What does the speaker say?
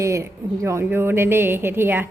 Yong yu de de het hia.